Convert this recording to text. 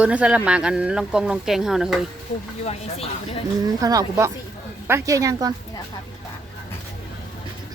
ນະ ສະລະໝາກอันลองกองลองแกงเฮานะเฮ้ย อยู่วางเอซี่ ข้างนอกกูบอกไปเจ๊ยังก่อน นี่แหละค่ะปิดปาก.